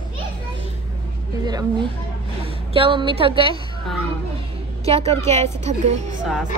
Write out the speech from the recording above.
इधर अम्मी, क्या मम्मी थक गए? हाँ। क्या करके ऐसे थक गए? सांस।